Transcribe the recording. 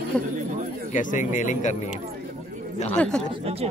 कैसे नेलिंग करनी है।